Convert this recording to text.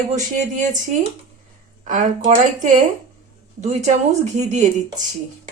বসিয়ে দিয়েছি, আর কড়াইতে 2 চামচ ঘি দিয়ে দিচ্ছি।